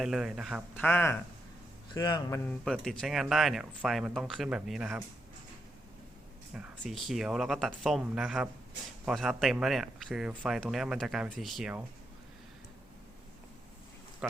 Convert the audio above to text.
เลยนะครับ ถ้า เครื่องมันเปิดติดใช้งานได้เนี่ย ไฟมันต้องขึ้นแบบนี้นะครับ สีเขียวแล้วก็ตัดส้มนะครับ พอชาร์จเต็มแล้วเนี่ย คือไฟตรงนี้มันจะกลายเป็นสีเขียว ก่อน